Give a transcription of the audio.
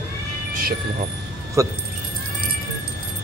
بالشكل هذا. خذ.